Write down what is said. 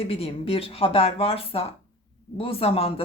Bileyim bir haber varsa bu zamanda.